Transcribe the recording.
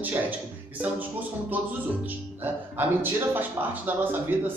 Antiético. Isso é um discurso como todos os outros, né? A mentira faz parte da nossa vida.